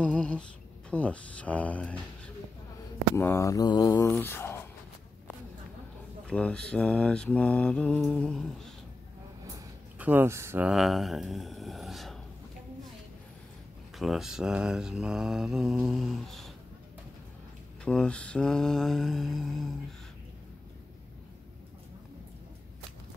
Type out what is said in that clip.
Plus size models, plus size models, plus size, plus size models, plus size.